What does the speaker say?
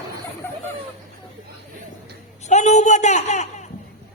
સોનું, ઊભો થા.